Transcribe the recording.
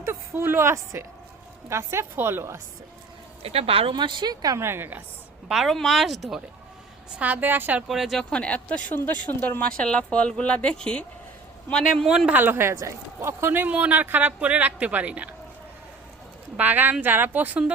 তো ফুলও আছে গাছে, ফলও আছে। এটা 12 মাসই কামরাঙা গাছ, 12 মাস ধরে। ছাদে আসার পরে যখন এত সুন্দর সুন্দর মাশাআল্লাহ ফলগুলা দেখি, মানে মন ভালো হয়ে যায়। কখনোই মন আর খারাপ করে রাখতে পারি না। বাগান যারা পছন্দ